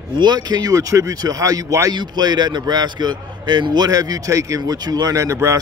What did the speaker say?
What can you attribute to why you played at Nebraska, and what have you taken what you learned at Nebraska?